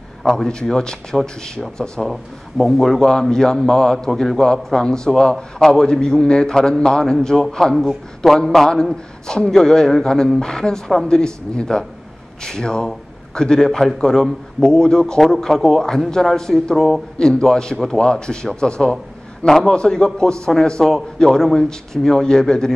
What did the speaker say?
아버지 주여 지켜주시옵소서. 몽골과 미얀마와 독일과 프랑스와 아버지 미국 내 다른 많은 주, 한국 또한 많은 선교 여행을 가는 많은 사람들이 있습니다. 주여 그들의 발걸음 모두 거룩하고 안전할 수 있도록 인도하시고 도와주시옵소서. 남아서 이것 보스턴에서 여름을 지키며 예배드리는